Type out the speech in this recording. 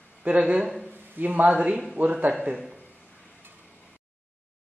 பிறகு இம்மாதிரி ஒரு தட்டு.